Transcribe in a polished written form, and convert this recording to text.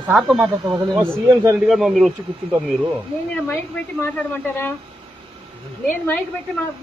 సార్తో మాట్లాడతా వదిలేదు. సీఎం సార్ ఇంటికాడ మీరు వచ్చి కూర్చుంటారు మీరు. నేను మైక్ పెట్టి మాట్లాడమంటారా? నేను మైక్ పెట్టి.